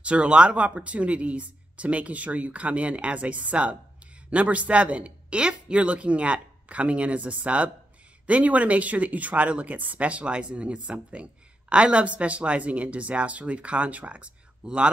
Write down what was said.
So there are a lot of opportunities to making sure you come in as a sub. Number 7, if you're looking at coming in as a sub, then you want to make sure that you try to look at specializing in something. I love specializing in disaster relief contracts. A lot